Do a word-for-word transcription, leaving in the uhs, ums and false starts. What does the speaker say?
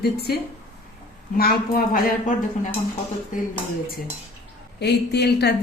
দিচ্ছি। মালপোয়া ভাজার পর দেখুন এখন কত তেল রয়েছে। এই তেলটা।